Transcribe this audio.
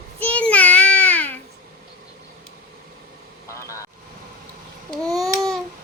না।